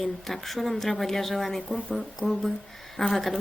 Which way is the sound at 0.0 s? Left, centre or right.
Centre.